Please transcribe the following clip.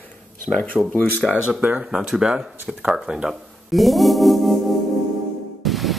Some actual blue skies up there, not too bad. Let's get the car cleaned up.